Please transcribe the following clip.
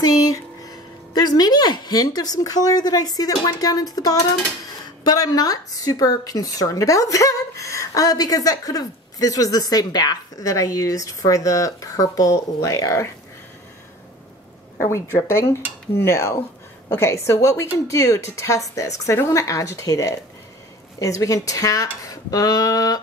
See, there's maybe a hint of some color that I see that went down into the bottom, but I'm not super concerned about that because that could have, this was the same bath that I used for the purple layer. Are we dripping? No. Okay, so what we can do to test this, because I don't want to agitate it, is we can tap.